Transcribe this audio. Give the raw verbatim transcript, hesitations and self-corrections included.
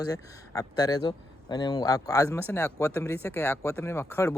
છે, આપતા રહેજો. અને હું આ આજમાં છે ને આ કોથમરી છે કે આ કોથમરીમાં ખડ.